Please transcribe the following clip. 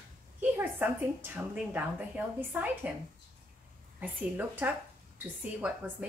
He heard something tumbling down the hill beside him. As he looked up to see what was